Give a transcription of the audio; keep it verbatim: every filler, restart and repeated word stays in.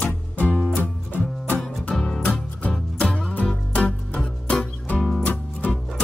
(no speech)